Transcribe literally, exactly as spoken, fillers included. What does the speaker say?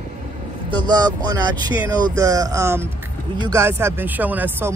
The love on our channel, the um, you guys have been showing us so